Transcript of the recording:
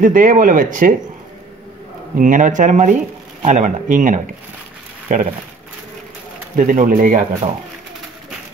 ഇത് ഇതേപോലെ വെച്ച് ഇങ്ങനെ വെച്ചാലും മതി, അല്ല വേണ്ട, ഇങ്ങനെ വെക്കാം. കിടക്കട്ടെ. ഇത് ഇതിന്റെ ഉള്ളിലേക്ക് ആക്കാം കേട്ടോ.